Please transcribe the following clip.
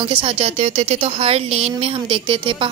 के साथ जाते होते थे तो हर लेन में हम देखते थे।